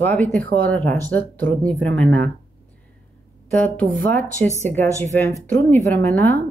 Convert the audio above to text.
Слабите хора раждат трудни времена. Та това, че сега живеем в трудни времена,